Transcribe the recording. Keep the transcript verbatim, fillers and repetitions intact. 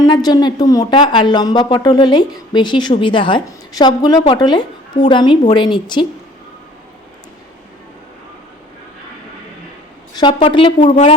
রান্নার জন্য একটু মোটা আর লম্বা পটল হলেই বেশি সুবিধা হয়। সবগুলো পটলে পুর আমি ভরে নিচ্ছি। সব পটলে পুর ভরা।